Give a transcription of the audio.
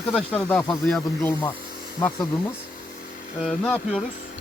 Arkadaşlara daha fazla yardımcı olma maksadımız. Ne yapıyoruz?